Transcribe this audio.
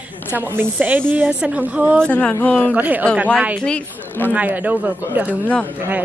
Chào, bọn mình sẽ đi săn hoàng hôn. Săn hoàng hôn. Có thể ở cả ngày. Cliff. Cả ngày ở Dover cũng được. Đúng rồi. Cả ngày.